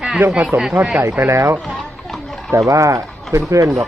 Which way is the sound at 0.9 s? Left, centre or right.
Right.